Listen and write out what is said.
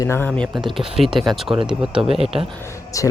না হয় আমি আপনাদেরকে ফ্রিতে কাজ করে দিব, তবে এটা।